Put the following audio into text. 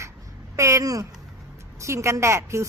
เป็น ครีมกันแดดผิว